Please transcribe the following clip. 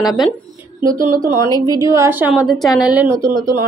জানাবেন। নতুন নতুন অনেক ভিডিও আসে আমাদের চ্যানেলে, নতুন নতুন।